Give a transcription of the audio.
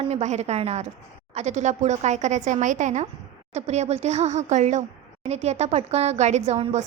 मी बाहेर काढणार. आता तुला पुढं काय करायचं आहे माहीत आहे ना? तर प्रिया बोलते, हां हां, कळलं. आणि ती आता पटकन गाडीत जाऊन बस.